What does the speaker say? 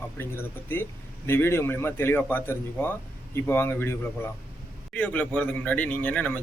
அப்படிங்கிறத பற்றி இந்த வீடியோ மூலிமா தெளிவாக பார்த்து தெரிஞ்சுக்குவோம். இப்போ வாங்க வீடியோக்குள்ளே போகலாம். வீடியோக்குள்ளே போகிறதுக்கு முன்னாடி நீங்கள் என்ன நம்ம